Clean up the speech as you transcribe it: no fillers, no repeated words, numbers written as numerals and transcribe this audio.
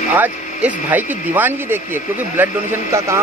आज इस भाई की दीवानगी देखिए, क्योंकि ब्लड डोनेशन का काम।